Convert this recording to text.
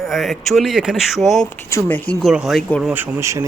Actually এখানে সব কিছু মেকিং করা হয়, কোনো সমস্যা নেই।